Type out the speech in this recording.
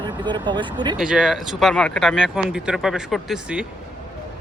ভিতরে প্রবেশ করি। এই যে সুপার মার্কেট, আমি এখন ভিতরে প্রবেশ করতেছি।